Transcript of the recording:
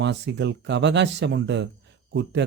വാസികൾക്ക് അവകാശമുണ്ട്. കുറ്റ.